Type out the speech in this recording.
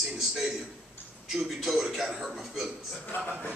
Seen the stadium. Truth be told, it kind of hurt my feelings.